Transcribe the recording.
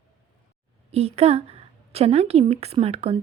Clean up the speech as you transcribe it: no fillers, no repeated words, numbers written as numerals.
ಈಗ ಚೆನ್ನಾಗಿ ಮಿಕ್ಸ್ ಮಾಡ್ಕೊತ.